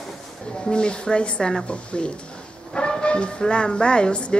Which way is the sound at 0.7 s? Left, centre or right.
Centre.